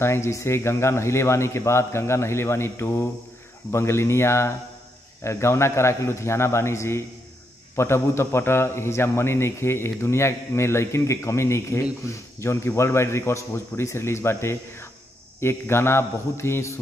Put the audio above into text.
जैसे गंगा नहिले बानी के बाद गंगा नहिले बानी 2, बंगलिनिया, गौना करा के लुधियाना बानी जी, पटबू तो पट एहिजा मनी नइखे, एह दुनिया में लइकिन के कमी नइखे, जौन की world wide records Bhojpuri से रिलीज बाटे। एक गाना बहुत ही।